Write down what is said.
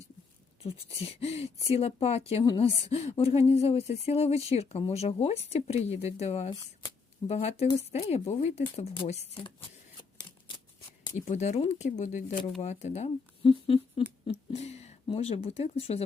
Тут ціла паті у нас організовується, ціла вечірка. Може, гості приїдуть до вас? Багато гостей, або ви йдете в гості. І подарунки будуть дарувати, да? Може бути, що за.